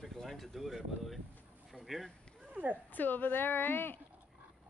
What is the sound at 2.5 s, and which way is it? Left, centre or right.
Speech, right.